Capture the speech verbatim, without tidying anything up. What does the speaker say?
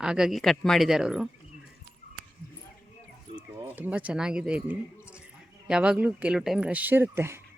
ಹಾಗಾಗಿ ಕಟ್ ಮಾಡಿದ್ದಾರೆ ಅವರು. ತುಂಬ ಚೆನ್ನಾಗಿದೆ ಇಲ್ಲಿ. ಯಾವಾಗಲೂ ಕೆಲವು ಟೈಮ್ ರಶ್ ಇರುತ್ತೆ.